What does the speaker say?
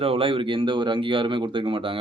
இவருக்கு எந்த ஒரு அங்கீகாரமே கொடுத்துருக்க மாட்டாங்க.